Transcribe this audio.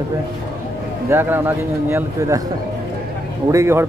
ᱡᱟ ᱠᱟᱱᱟ ᱚᱱᱟᱜᱤᱧ ᱧᱮᱞ ᱦᱚᱪᱚᱭᱮᱫᱟ᱾ ᱩᱲᱤ ᱜᱮ ᱦᱚᱲ᱾